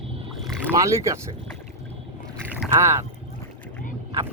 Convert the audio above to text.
মালিক আছে। আর।